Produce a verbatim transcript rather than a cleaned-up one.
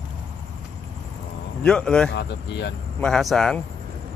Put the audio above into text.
เยอะเลย ปลาตะเพียน มหาศาล